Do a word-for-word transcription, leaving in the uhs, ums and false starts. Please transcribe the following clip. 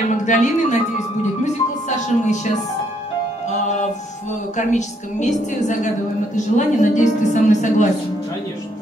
Магдалины. Надеюсь, будет мюзикл, Саша. Мы сейчас э, в кармическом месте загадываем это желание. Надеюсь, ты со мной согласен. Конечно.